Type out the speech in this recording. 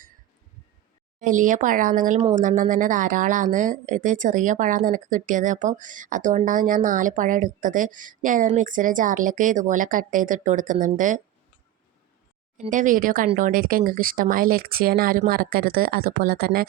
വലിയ പഴമാണെങ്കിൽ മൂന്നെണ്ണം തന്നെ ധാരാളമാണ്. ഇത് ചെറിയ പഴമാണ് എനിക്ക് കിട്ടിയത്. അപ്പോൾ അതുകൊണ്ടാണ് ഞാൻ 4 പഴം എടുത്തത്. ഞാനൊരു മിക്സിയുടെ ജാറിലേക്ക് ഇതുപോലെ കട്ട് ചെയ്തിട്ട് കൊടുക്കുന്നുണ്ട്. എന്റെ വീഡിയോ കണ്ടുകൊണ്ടിരിക്കുക, നിങ്ങൾക്ക് ഇഷ്ടമായി ലൈക്ക് ചെയ്യാൻ ആരും മറക്കരുത്. അതുപോലെ തന്നെ.